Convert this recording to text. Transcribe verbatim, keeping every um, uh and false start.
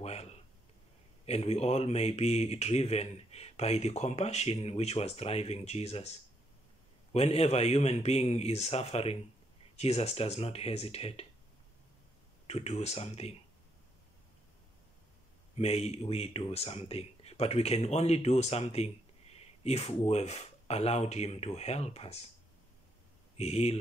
Well. And we all may be driven by the compassion which was driving Jesus. Whenever a human being is suffering, Jesus does not hesitate to do something. May we do something. But we can only do something if we have allowed him to help us heal.